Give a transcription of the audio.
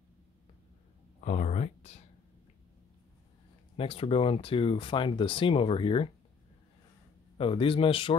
All right. Next we're going to find the seam over here. Oh, these mesh shorts.